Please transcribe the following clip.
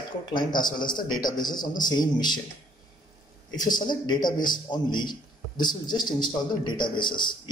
Sitecore client as well as the databases on the same machine. If you select database only, this will just install the databases.